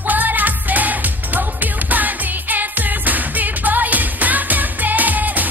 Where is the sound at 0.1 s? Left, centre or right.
Right.